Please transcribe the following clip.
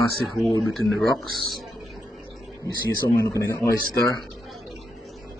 Massive hole between the rocks. You see someone looking like an oyster.